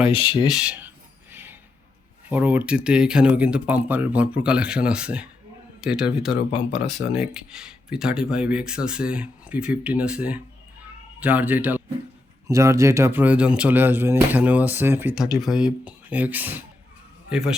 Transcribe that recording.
প্রায় শেষ। পরবর্তীতে এখানেও কিন্তু পাম্পারের ভরপুর কালেকশন আছে। তো এটার ভিতরেও পাম্পার আছে অনেক, P35X আছে, P15 আছে। যার যেটা প্রয়োজন চলে আসবেন। এখানেও আছে P35X। এই পাশে।